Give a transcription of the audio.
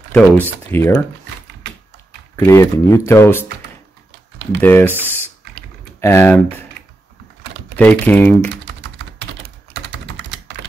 toast here, create a new toast, this, and taking.